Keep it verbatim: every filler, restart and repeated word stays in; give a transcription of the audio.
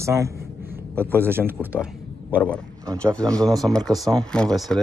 Para depois a gente cortar. Bora, bora. Pronto, já fizemos a nossa marcação, não vai ser.